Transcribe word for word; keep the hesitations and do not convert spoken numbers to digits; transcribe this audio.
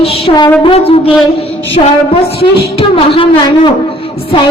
সর্বযুগের সর্বশ্রেষ্ঠ মহামানব।